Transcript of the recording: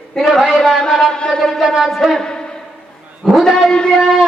প্রিয় ভাইরা আমার, আপনাদের জানা আছে হুদাইবিয়া।